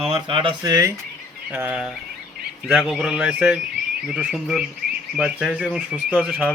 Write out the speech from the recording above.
আমার কার্ড আছে এই। যাক, ওপরের লাইসে দুটো সুন্দর বাচ্চা হয়েছে এবং সুস্থ আছে, স্বাভাবিক।